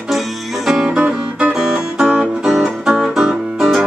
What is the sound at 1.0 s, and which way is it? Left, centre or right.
Music, right.